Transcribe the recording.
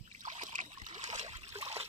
(no speech)